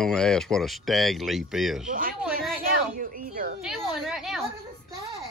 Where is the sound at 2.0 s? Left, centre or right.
Right.